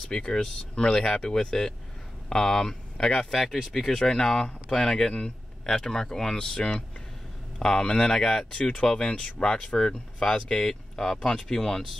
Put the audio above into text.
Speakers. I'm really happy with it. I got factory speakers right now. I plan on getting aftermarket ones soon. And then I got two 12-inch Roxford Fosgate Punch P1s.